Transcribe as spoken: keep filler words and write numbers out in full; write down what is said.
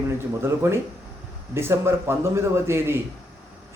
నుంచి మొదలుకొని డిసెంబర్ పంతొమ్మిదవ తేదీ.